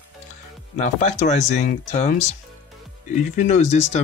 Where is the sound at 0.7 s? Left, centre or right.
Centre.